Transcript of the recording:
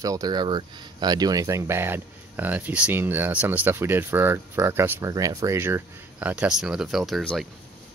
Filter ever do anything bad. If you've seen some of the stuff we did for our customer Grant Fraser, testing with the filters, like.